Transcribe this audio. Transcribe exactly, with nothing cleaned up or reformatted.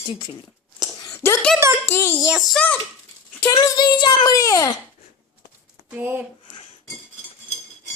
Tükürüyor. Döke döke yesin. Temizleyeceğim burayı. No.